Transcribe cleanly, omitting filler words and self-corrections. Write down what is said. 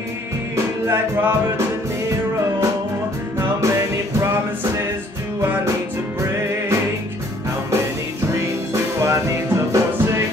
Like Robert De Niro. How many promises do I need to break? How many dreams do I need to forsake?